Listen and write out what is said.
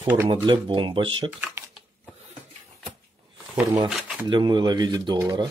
Форма для бомбочек. Форма для мыла в виде доллара.